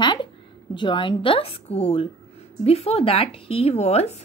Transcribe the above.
Had joined the school. Before that, he was